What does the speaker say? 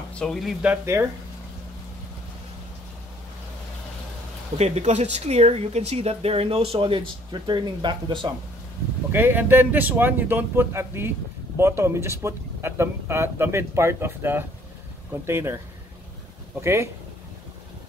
So we leave that there. Okay, because it's clear, you can see that there are no solids returning back to the sump. Okay, and then this one you don't put at the bottom, you just put at the mid part of the container. Okay?